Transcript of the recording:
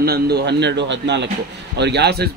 11, 12, 14, ಅವ್ರಿಗೆ ಯಾವ ಸೈಜ್.